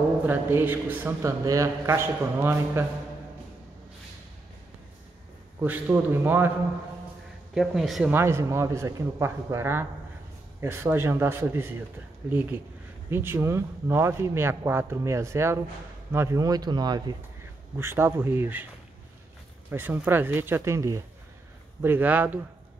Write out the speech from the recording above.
Bradesco, Santander, Caixa Econômica. Gostou do imóvel? Quer conhecer mais imóveis aqui no Parque Guará? É só agendar sua visita. Ligue 21 96460 9189. Gustavo Rios. Vai ser um prazer te atender. Obrigado.